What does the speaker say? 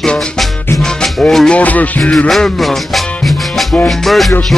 Olor de sirena, con bella.